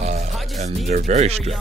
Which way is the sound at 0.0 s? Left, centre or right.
Right.